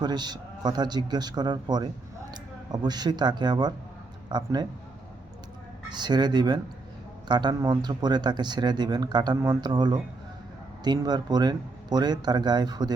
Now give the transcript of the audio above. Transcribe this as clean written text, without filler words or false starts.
কথা জিজ্ঞেস করার পরে অবশ্যই তাকে আবার আপনি ছেড়ে দিবেন। কাটান মন্ত্র পড়ে তাকে ছেড়ে দিবেন। কাটান মন্ত্র হলো তিনবার পড়ে তার গায়ে ফু।